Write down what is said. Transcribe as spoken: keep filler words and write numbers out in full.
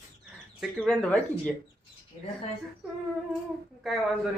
ચક્કીબેન તો વાગી ગયા. કાંઈ વાંધો નહીં.